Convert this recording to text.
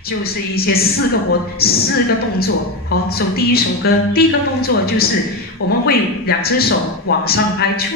就是一些四个动作。好，so 第一首歌，第一个动作就是我们会两只手往上拍。